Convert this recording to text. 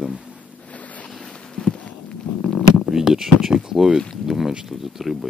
Видит, что человек ловит, думает, что тут рыба.